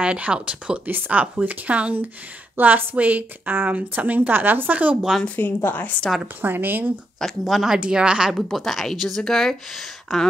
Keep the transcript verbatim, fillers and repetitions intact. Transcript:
I had helped put this up with Kyung last week. Um, something that, that was like the one thing that I started planning, like one idea I had, we bought that ages ago. Um,